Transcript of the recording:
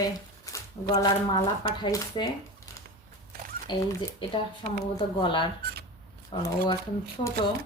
গলার মালা পাঠাইছে, এই যে এটা সম্ভবত গলার, কারণ ও এখন ছোট।